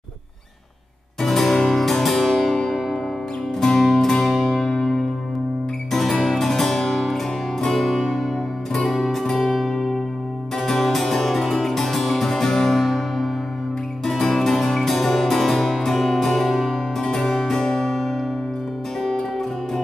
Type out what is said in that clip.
(no speech)